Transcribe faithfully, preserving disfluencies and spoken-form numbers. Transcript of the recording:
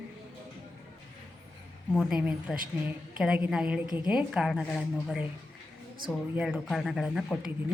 ಮೂರನೇ ಮೇನ್ ಪ್ರಶ್ನೆ, ಕೆಳಗಿನ ಹೇಳಿಕೆಗೆ ಕಾರಣಗಳನ್ನು ಬರೆ. ಸೊ ಎರಡು ಕಾರಣಗಳನ್ನು ಕೊಟ್ಟಿದ್ದೀನಿ.